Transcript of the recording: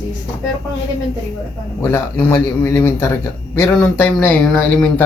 Pero kung elementary, wala pa naman. Wala, yung elementary ka. Pero nung time na yun, yung elementary.